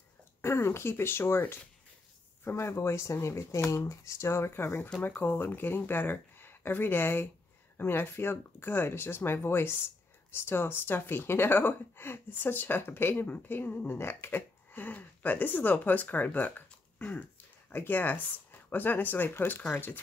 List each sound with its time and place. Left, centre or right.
0.4 s speech: left